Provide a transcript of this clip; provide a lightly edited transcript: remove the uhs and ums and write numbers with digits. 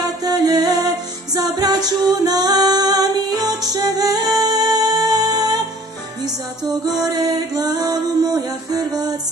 Prijatelje, za braću nam i očeve. I zato gore glavu moja Hrvatska.